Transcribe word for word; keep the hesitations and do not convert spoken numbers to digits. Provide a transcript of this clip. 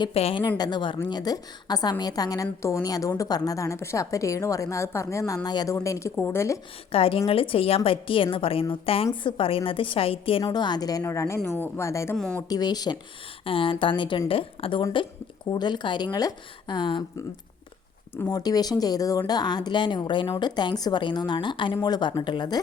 പേനുണ്ടെന്ന് പറഞ്ഞത് ആ സമയത്ത് അങ്ങനെ തോന്നി, അതുകൊണ്ട് പറഞ്ഞതാണ്. പക്ഷേ അപ്പോൾ രേണു പറയുന്നത് അത് പറഞ്ഞത് നന്നായി, അതുകൊണ്ട് എനിക്ക് കൂടുതൽ കാര്യങ്ങൾ ചെയ്യാൻ പറ്റി എന്ന് പറയുന്നു. Thanks പറയുന്നത് ശൈത്യനോടും ആദിലേനോടാണ്. ന്യൂ അതായത് മോട്ടിവേഷൻ തന്നിട്ടുണ്ട്, അതുകൊണ്ട് കൂടുതൽ കാര്യങ്ങൾ മോട്ടിവേഷൻ ചെയ്തതുകൊണ്ട് ആദില നൂറേനോട് thanks പറയുന്നു എന്നാണ് അനുമോള് പറഞ്ഞിട്ടുള്ളത്.